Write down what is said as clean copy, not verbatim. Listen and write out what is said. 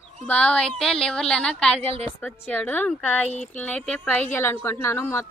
బావ అయితే లివర్లైనా కాజాలు తీసుకొచ్చాడు. ఇంకా వీటిని అయితే ఫ్రై చేయాలనుకుంటున్నాను.